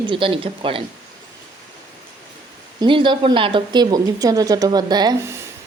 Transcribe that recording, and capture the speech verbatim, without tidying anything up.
জুতা নিক্ষেপ করেন। নীলদর্পণ নাটককে বঙ্কিমচন্দ্র চট্টোপাধ্যায়।